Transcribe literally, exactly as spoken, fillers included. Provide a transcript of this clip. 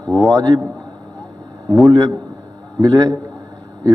वाजिब मूल्य मिले।